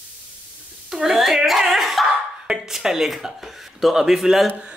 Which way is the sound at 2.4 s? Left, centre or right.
Centre.